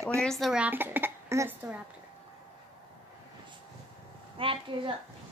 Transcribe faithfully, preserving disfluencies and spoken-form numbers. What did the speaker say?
Where's the raptor? Where's the raptor? Raptor's up.